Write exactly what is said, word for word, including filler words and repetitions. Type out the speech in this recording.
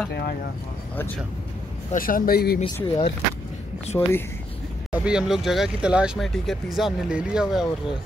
अच्छा काशान भाई, we miss you यार, सॉरी। अभी हम लोग जगह की तलाश में, ठीक है। पिज़्ज़ा हमने ले लिया हुआ है और।